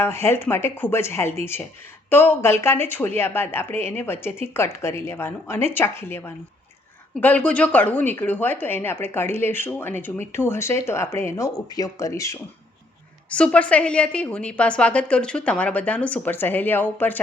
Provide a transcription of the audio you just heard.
Health માટે ખૂબ જ હેલ્ધી છે. તો ગલકાને છોલ્યા બાદ આપણે એને વચ્ચેથી કટ કરી લેવાનું અને ચાખી લેવાનું. ગલકું જો કડવું નીકળ્યું હોય તો એને આપણે કાઢી લઈશું અને જો મીઠું હશે તો આપણે એનો ઉપયોગ કરીશું. સુપર સહેલિયાથી હું નીપા સ્વાગત કરું છું તમારા બધાનું સુપર સહેલિયા ઉપર.